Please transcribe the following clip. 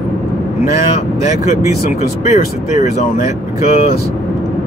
Now, there could be some conspiracy theories on that because